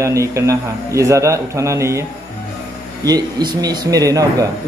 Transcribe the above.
नहीं करना है, ये ज़्यादा उठाना नहीं है, ये इसमें रहना होगा।